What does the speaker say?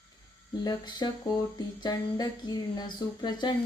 लक्षकोटी चंडकीर्ण सुप्रचंड.